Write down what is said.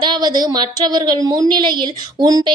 அதாவது மற்றவர்கள் முன்னிலையில் உன்